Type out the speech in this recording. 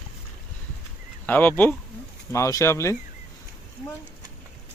हा बापू, मावशी आपली. मग.